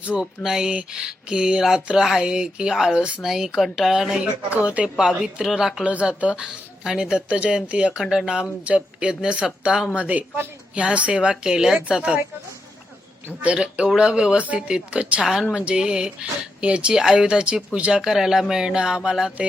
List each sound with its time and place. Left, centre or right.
0.1 s speech: centre
4.5 s speech: centre
5.8 s speech: centre
8.0 s speech: centre
8.3 s speech: centre
13.2 s speech: centre
15.2 s speech: centre
18.0 s speech: centre